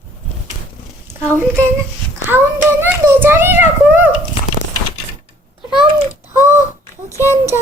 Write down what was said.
가운데는 내 자리라고. 그럼 너 여기 앉아.